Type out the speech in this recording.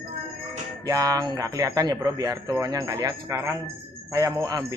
Yang nggak kelihatan ya bro, biar cowoknya nggak lihat. Sekarang saya mau ambil.